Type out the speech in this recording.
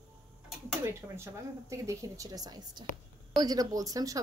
একটু ওয়েট করবেন সবাই, আমি থেকে দেখিয়ে দিচ্ছি এটা সাইজটা। ও যেটা বলছিলাম সব।